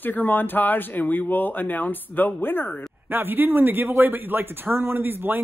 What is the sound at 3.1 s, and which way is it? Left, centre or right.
A man's voice, right.